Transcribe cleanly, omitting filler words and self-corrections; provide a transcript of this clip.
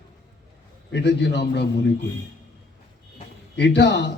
এটা যেন আমরা মনে করি। এটা।